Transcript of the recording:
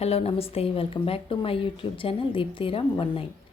Hello నమస్తే, welcome back to my YouTube channel Deepthiram 19.